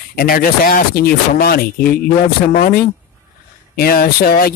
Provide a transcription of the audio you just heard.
And they're just asking you for money. You have some money? You know, so like.